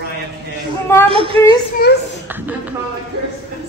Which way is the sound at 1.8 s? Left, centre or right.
Left.